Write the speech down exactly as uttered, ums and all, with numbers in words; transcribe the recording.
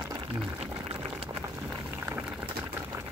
음.